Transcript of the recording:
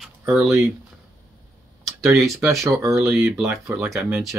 Early 38 Special, early Blackfoot, like I mentioned.